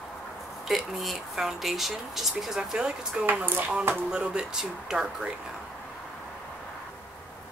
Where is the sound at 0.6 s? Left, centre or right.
Centre.